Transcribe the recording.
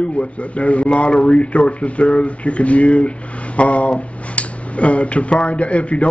With it. There's a lot of resources there that you can use to find out if you don't.